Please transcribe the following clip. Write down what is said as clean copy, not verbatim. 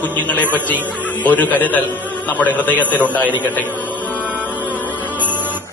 കുഞ്ഞുങ്ങളെ പറ്റി ഒരു കരുതൽ നമ്മുടെ ഹൃദയത്തിൽ ഉണ്ടായിരിക്കട്ടെ.